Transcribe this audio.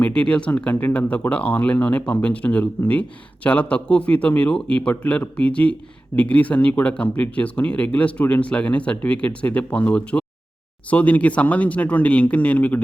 Materials and content అంతా కూడా ఆన్లైన్లోనే పంపించడం జరుగుతుంది. చాలా తక్కువ ఫీతో మీరు ఈ particular PG degrees అన్నీ కూడా కంప్లీట్ చేసుకుని రెగ్యులర్ స్టూడెంట్స్ లాగానే సర్టిఫికేట్స్ అయితే పొందవచ్చు. సో దీనికి సంబంధించినటువంటి లింక్ని నేను మీకు